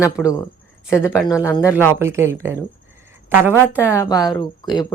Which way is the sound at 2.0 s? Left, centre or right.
Centre.